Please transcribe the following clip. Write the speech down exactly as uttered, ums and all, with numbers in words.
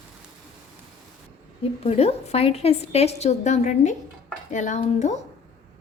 ఇప్పుడు fried rice taste చూద్దాం రండి, ఎలా ఉందో.